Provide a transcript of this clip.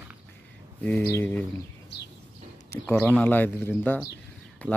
ಈ ಕೊರೋನಾ ಎಲ್ಲ ಇದ್ದಿದ್ದರಿಂದ.